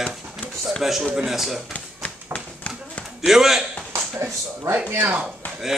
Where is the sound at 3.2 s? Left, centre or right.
Centre.